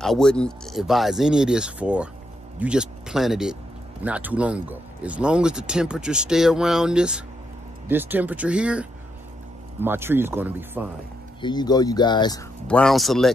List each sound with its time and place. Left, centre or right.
0.0 s speech: centre
11.4 s speech: centre